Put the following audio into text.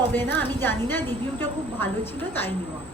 হবে না আমি জানি না, রিভিউটা খুব ভালো ছিল তাই নেওয়া।